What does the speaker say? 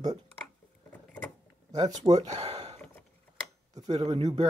But that's what the fit of a new